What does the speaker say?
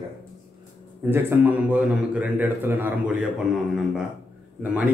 Injection பண்ணும்போது நமக்கு ரெண்டு இடத்துல நரம்பு வழியாக பண்ணுவாங்க நண்பா. இந்த மணி.